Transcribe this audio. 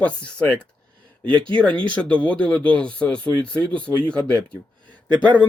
сект, які раніше доводили до суїциду своїх адептів. Тепер вони